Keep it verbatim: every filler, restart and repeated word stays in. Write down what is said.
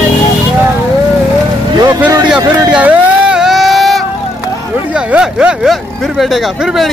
वो फिर उठ गया, फिर उठ गया, ए, ए, उठ गया, ए, ए, ए, फिर बैठेगा, फिर बैठ।